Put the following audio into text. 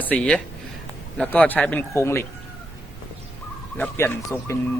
สี แล้วก็ใช้เป็นโครงเหล็ก แล้วเปลี่ยนทรงเป็น